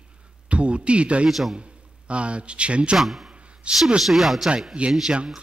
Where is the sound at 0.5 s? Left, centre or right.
Right.